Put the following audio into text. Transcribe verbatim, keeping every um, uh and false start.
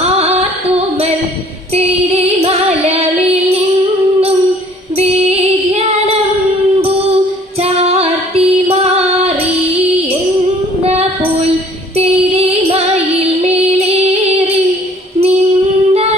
ആത്തുമൻ തെയ്തേ മലമിൽ നിന്നും വേദ്യനമ്പു ചാർത്തി മാറി എന്ന പോൽ തെയ്തേ മയിൽ മേലേറി നിന്ന.